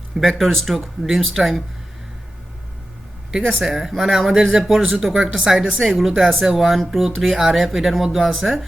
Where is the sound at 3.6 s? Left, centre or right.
Centre.